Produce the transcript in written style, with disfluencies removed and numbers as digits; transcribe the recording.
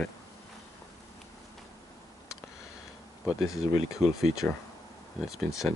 But this is a really cool feature, and it's been sent